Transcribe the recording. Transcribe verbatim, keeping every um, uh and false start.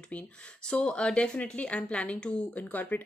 Between. So uh, definitely I'm planning to incorporate.